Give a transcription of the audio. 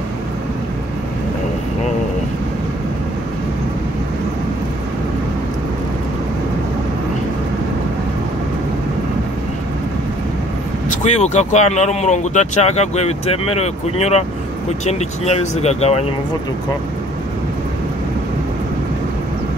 Twibuka ko hano hari umurongo udacagaguye bitemerewe kunyura ku kindi kinyabiziga, gabanya umuvuduko.